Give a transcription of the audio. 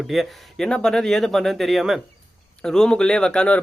என்ன பண்றது ஏது பண்றதுன்னு தெரியாம ரூமுக்குள்ளேயே உக்காந்து ஒரு.